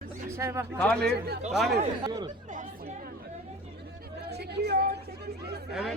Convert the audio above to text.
Talip, Talip. Çekiyor, çekiyor. Evet.